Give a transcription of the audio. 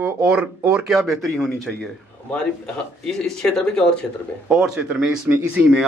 और क्या बेहतरी होनी चाहिए हमारी? हाँ, इस क्षेत्र में क्या और क्षेत्र में? और क्षेत्र में, इसमें, इसी में।